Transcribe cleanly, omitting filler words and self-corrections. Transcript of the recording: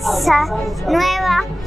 Nueva.